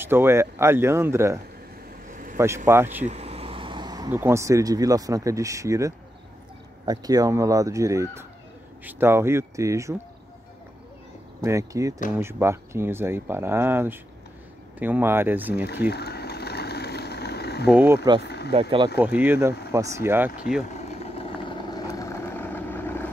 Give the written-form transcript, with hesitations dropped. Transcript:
Estou é Alhandra, faz parte do concelho de Vila Franca de Xira. Aqui ao meu lado direito está o Rio Tejo. Bem aqui, tem uns barquinhos aí parados. Tem uma areazinha aqui boa para dar aquela corrida, passear aqui, ó.